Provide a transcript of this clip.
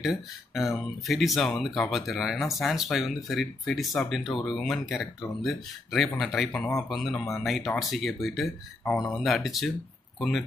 ஃபெடிஸா வந்து காப்பாற்றிடுறாரு. ஏன்னா சான்ஸ்பை வந்து ஃபெடிஸா அப்படின்ற ஒரு உமன் கேரக்டர் வந்து ரேப் பண்ண ட்ரை பண்ணுவான். அப்போ வந்து நம்ம நைட் ஆர்சிகே போயிட்டு அவனை வந்து அடித்து கொன்று.